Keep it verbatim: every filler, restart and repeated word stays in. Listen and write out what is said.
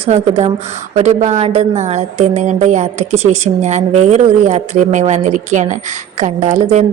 സ്വാഗതം. ഒരുപാട് നാളത്തെ നീണ്ട യാത്രയ്ക്ക് ശേഷം ഞാൻ വേറൊരു യാത്രയുമായി വന്നിരിക്കുകയാണ്. കണ്ടാലത്.